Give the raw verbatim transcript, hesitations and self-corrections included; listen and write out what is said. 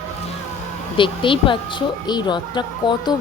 দেখতেই পাচ্ছ এই রথটা কত।